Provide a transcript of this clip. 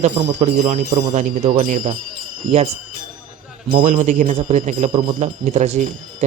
एकदा प्रमोदकडे गेलो आणि प्रमोद आणि मी दोघांनी एकदा याच मोबाईलमध्ये घेण्याचा प्रयत्न केला. प्रमोदला मित्राची.